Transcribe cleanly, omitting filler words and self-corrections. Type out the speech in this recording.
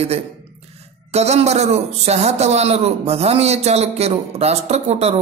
ಇದೆ. ಕದಂಬರರು, ಶಾತವಾಹನರು, ಬದಾಮಿಯ ಚಾಲುಕ್ಯರು, ರಾಷ್ಟ್ರಕೂಟರು.